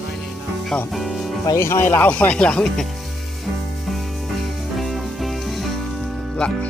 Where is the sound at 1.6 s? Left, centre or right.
Left.